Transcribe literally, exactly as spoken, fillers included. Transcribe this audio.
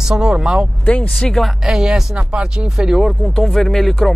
Normal, tem sigla R S na parte inferior com tom vermelho e cromado.